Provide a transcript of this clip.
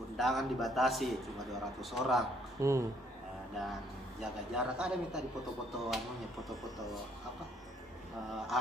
Undangan dibatasi cuma 200 orang. Dan jaga jarak. Ada minta di foto-foto anunya, foto-foto apa?